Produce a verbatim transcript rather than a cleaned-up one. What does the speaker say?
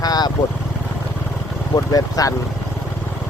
ค่าบด บดแบบสั่น